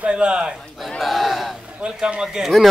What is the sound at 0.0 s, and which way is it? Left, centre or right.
Speech, centre.